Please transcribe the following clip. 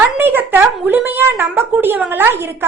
ஆன்மீகத்தை முழுமையா நம்பக்கூடியவங்களா இருக்காங்க.